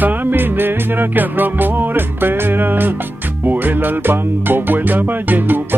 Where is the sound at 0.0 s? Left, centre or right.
Right.